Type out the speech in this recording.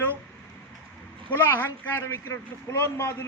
కుల అహంకారం ఎక్కినటువంటి కులోన్మాదులు.